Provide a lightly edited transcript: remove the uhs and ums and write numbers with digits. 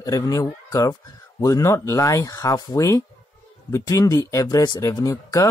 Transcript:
Revenue curve will not lie halfway between the average revenue curve.